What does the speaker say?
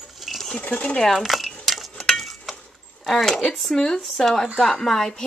Keep cooking down. Alright, it's smooth, so I've got my pan.